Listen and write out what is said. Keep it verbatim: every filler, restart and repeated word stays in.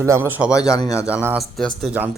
আমরা সবাই জানি না, জানা আস্তে আস্তে জানতে।